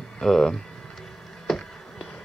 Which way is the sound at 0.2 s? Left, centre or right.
Centre.